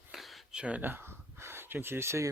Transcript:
Şöyle. Çünkü kiliseye.